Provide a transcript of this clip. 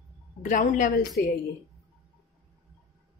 Ground level से है ये।